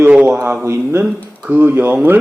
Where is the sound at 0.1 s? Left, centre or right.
Centre.